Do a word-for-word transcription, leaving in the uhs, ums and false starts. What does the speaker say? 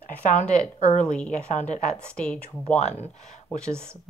I found it early. I found it at stage one, which is